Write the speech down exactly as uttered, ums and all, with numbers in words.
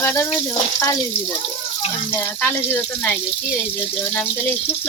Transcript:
Butter মধ্যে কালি জিরা দেয়, এমনি কালি জিরা তো নাই গে, কি এই যে দেয়। আমি খালি শুকনো।